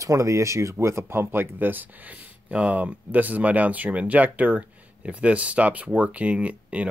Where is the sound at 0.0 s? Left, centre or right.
Right.